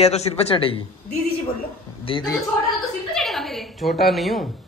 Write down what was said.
ये तो सिर पे चढ़ेगी। दीदी जी बोलो। दीदी। तो छोटा तो सिर पे चढ़ेगा मेरे। छोटा नहीं हूँ।